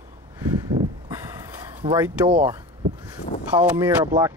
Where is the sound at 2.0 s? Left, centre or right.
Centre.